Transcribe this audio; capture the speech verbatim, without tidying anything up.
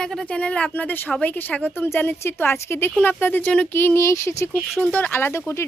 কেনাকাটা চ্যানেলে আপনাদের সবাইকে স্বাগতম জানাচ্ছি। তো আজকে দেখুন আপনাদের জন্য কি নিয়ে এসেছি, খুব সুন্দর আলাদা কোটি।